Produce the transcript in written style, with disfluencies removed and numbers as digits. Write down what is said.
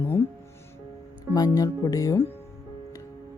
മഞ്ഞൾപ്പൊടിയും.